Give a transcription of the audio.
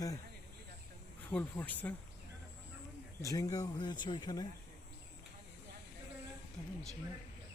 ফুল ফুটছে, ঝিঙ্গাও হয়েছে ওইখানে, দেখেন ঝিঙ্গা।